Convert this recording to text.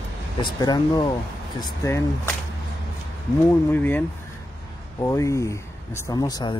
Esperando que estén muy muy bien. Hoy estamos a